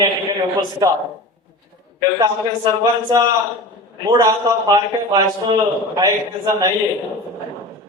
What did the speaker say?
या ठिकाणी उपस्थित आहोत. तर आपल्या सर्वांचा मूड आता फार काही भाषण ऐकण्याचा नाहीये.